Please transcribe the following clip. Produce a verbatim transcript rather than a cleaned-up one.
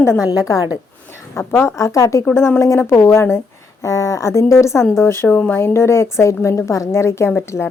നല്ല കാട്. അപ്പോൾ ആ കാട്ടിൽ കൂടെ നമ്മളിങ്ങനെ പോവുകയാണ്. അതിന്റെ ഒരു സന്തോഷവും അതിന്റെ ഒരു എക്സൈറ്റ്മെൻറ്റും പറഞ്ഞറിയിക്കാൻ പറ്റില്ല.